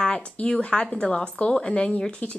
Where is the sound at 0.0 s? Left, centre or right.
Centre.